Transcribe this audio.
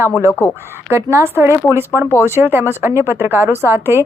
લખો. ઘટના સ્થળે પોલીસ પણ પહોંચેલ તેમજ અન્ય પત્રકારો સાથે.